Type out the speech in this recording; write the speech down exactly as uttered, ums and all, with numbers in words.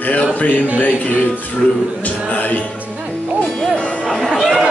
Help me make it through tonight. Oh, yes.